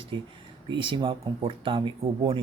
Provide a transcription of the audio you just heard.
Piisima comportami o boni.